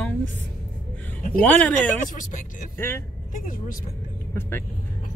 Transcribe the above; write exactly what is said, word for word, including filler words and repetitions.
One of them. I think it's respective. Yeah. I think it's respective. Respective.